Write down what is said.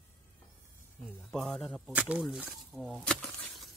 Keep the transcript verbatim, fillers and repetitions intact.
Pala naputol. Oh.